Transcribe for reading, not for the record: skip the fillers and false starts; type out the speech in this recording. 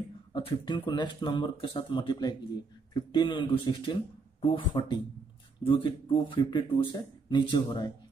और 15 को next number के साथ मल्टीप्लाई कीजिए, 15 इंटू 16 240, जो कि 252 से नीचे हो रहा है।